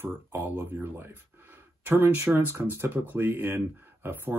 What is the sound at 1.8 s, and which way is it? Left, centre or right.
Speech, right.